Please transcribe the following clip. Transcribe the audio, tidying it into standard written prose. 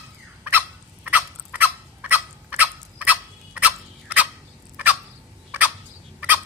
(no speech)